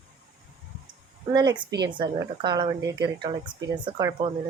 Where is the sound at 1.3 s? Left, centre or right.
Centre.